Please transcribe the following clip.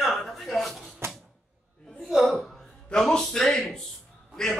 Tá brigando. Tá brigando. Então, nos treinos, lembra.